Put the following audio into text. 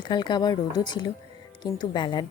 হালকা আবার রোদও ছিল, কিন্তু বেলার।